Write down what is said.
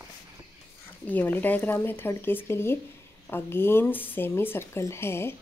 ये वाली डायग्राम है थर्ड केस के लिए। Again semi circle है।